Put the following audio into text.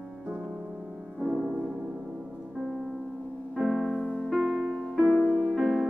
(no speech)